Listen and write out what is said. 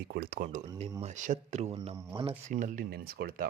ಕುಳಿತುಕೊಂಡು ನಿಮ್ಮ ಶತ್ರುವನ್ನು ಮನಸ್ಸಿನಲ್ಲಿ ನೆನೆಸ್ಕೊಳ್ತಾ.